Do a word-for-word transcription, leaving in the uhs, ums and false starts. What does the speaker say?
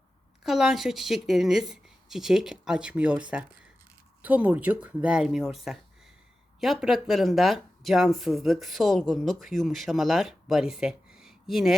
Kalanço çiçekleriniz çiçek açmıyorsa, tomurcuk vermiyorsa, yapraklarında cansızlık, solgunluk, yumuşamalar var ise yine.